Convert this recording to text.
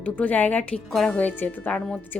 দুটো জায়গা ঠিক করা হয়েছে, তো তার মধ্যে।